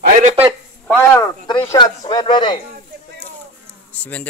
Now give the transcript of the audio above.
I repeat, fire three shots when ready. 70.